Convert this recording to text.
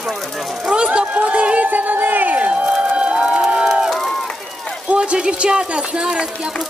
Просто подивіться на неї. Отже, дівчата, зараз я пропоную.